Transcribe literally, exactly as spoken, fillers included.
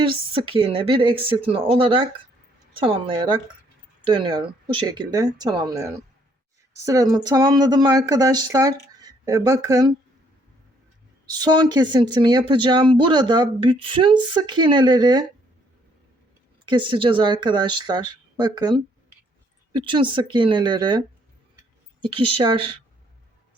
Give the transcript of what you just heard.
Sık iğne, bir eksiltme olarak tamamlayarak dönüyorum. Bu şekilde tamamlıyorum. Sıramı tamamladım arkadaşlar. E, bakın son kesintimi yapacağım. Burada bütün sık iğneleri keseceğiz arkadaşlar. Bakın bütün sık iğneleri ikişer.